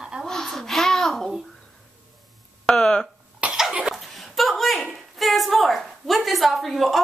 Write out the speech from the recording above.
I want some. How? But wait, there's more. With this offer, you will